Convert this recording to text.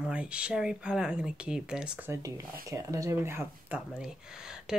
My Sherry palette, I'm going to keep this because I do like it and I don't really have that many.